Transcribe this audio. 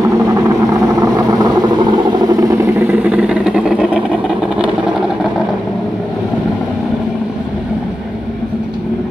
(no speech)